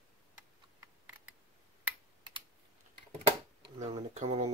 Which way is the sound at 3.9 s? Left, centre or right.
Right.